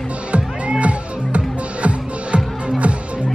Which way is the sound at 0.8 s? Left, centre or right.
Right.